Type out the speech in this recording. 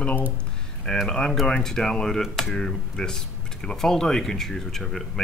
And I'm going to download it to this particular folder. You can choose whichever.